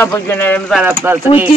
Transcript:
Bu günlərimiz arasında.